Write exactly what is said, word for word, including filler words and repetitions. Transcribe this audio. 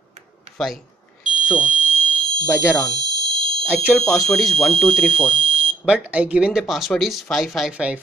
five. So buzzer on. Actual password is one two three four, but I given the password is five five five.